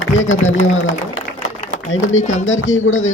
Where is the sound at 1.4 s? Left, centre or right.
Left.